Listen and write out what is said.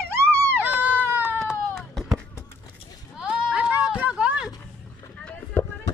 Otro gol.